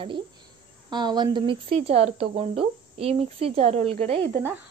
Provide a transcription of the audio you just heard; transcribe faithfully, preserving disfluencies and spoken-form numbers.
ಮಾಡಿ ಒಂದು mixie jar ತೊಗೊಂಡು ಈ ಮಿಕ್ಸಿ ಜಾರ್ ಒಳಗಡೆ ಇದನ್ನು.